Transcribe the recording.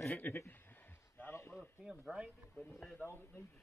I don't know if Tim drained it, but he said all it needs is